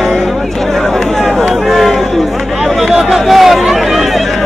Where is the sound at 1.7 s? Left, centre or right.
Centre.